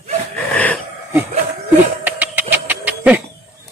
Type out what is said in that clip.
Sige.